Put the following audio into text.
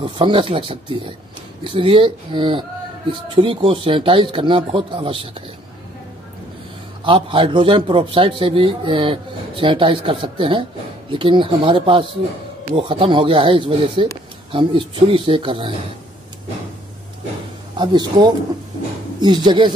Fungus लग सकती है। इसलिए इस छुरी को सैनिटाइज करना बहुत आवश्यक है। आप हाइड्रोजन पेरोक्साइड से भी सैनिटाइज कर सकते हैं, लेकिन हमारे पास वो ख़त्म हो गया है, इस वजह से हम इस छुरी से कर रहे हैं। अब इसको इस जगह से।